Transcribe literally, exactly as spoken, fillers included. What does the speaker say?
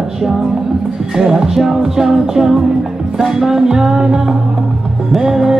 Ciao, ciao, ciao, ciao, hasta mañana. Me.